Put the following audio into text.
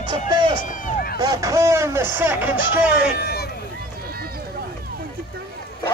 To first by clearing the second straight.